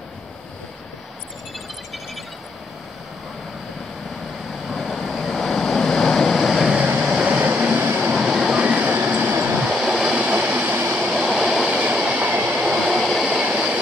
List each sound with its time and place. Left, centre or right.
4.6 s waves: centre
6.5 s vehicle: centre
7.5 s train: right
8.1 s train: centre
8.5 s train: right
9.8 s a sound: centre
10.1 s vehicle: right
11.0 s train: centre
12.0 s train: right
12.6 s train: centre
13.4 s train: centre